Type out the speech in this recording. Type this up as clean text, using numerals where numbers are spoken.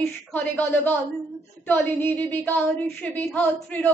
খরে গলগল, টলে নির্বিকার সে বিধাত্রীর।